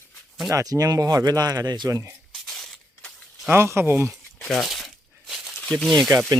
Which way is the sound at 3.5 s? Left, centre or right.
Right.